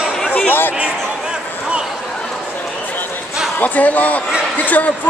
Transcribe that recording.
Relax. Watch the headlock. Get your arm free.